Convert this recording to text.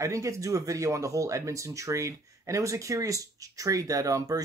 I didn't get to do a video on the whole Edmundson trade, and it was a curious trade that